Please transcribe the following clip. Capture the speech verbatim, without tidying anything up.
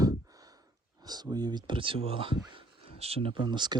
Своє відпрацювала. Ще, напевно, з.